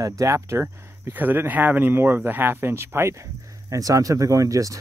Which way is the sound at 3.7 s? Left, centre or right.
Right.